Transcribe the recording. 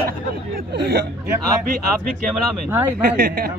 आप भी camera man. भाई भाई।